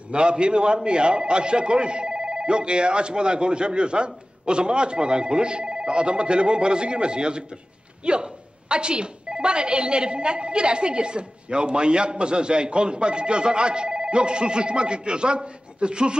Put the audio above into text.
Ne yapayım var mı ya? Aç da konuş. Yok eğer açmadan konuşabiliyorsan o zaman açmadan konuş. Adama telefon parası girmesin, yazıktır. Yok, açayım. Bana ne elin herifinden, girerse girsin. Ya manyak mısın sen? Konuşmak istiyorsan aç. Yok susuşmak istiyorsan sus.